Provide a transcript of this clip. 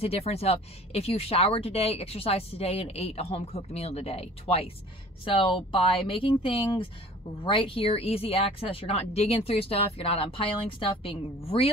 The difference of if you showered today, exercised today, and ate a home-cooked meal today, twice. So by making things right here, easy access, you're not digging through stuff, you're not unpiling stuff, being